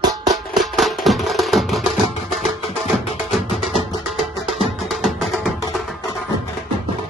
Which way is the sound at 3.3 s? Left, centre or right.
Centre.